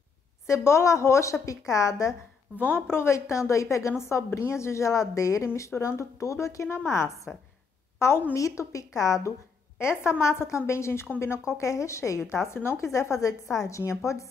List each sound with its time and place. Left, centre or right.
0.5 s a woman's voice: left
2.6 s a woman's voice: left
8.4 s a woman's voice: left
9.8 s a woman's voice: left